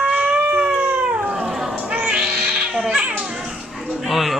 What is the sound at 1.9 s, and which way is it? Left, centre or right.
Cat, right.